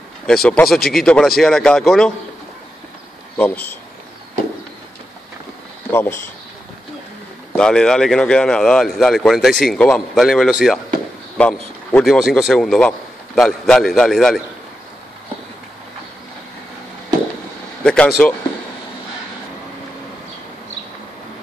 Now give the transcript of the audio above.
Eso, paso chiquito para llegar a cada cono. Vamos. Vamos. Dale, dale, que no queda nada. Dale, dale, 45, vamos. Dale velocidad. Vamos. Últimos 5 segundos, vamos. Dale, dale, dale, dale. Descanso.